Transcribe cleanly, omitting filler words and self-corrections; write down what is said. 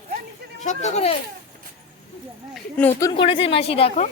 শক্ত করে। নতুন করেছে মাসি, দেখো।